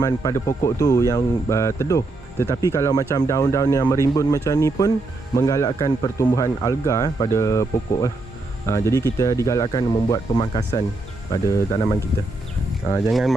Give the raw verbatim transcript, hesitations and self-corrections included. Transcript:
Pada pokok tu yang uh, teduh. Tetapi kalau macam daun-daun yang merimbun macam ni pun menggalakkan pertumbuhan alga eh, pada pokok lah. Uh, jadi kita digalakkan membuat pemangkasan pada tanaman kita. Uh, jangan.